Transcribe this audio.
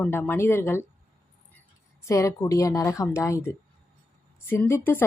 கொண்ட மனிதர்கள் சேரக்கூடிய நரகம்தான் இது. சிந்தித்து.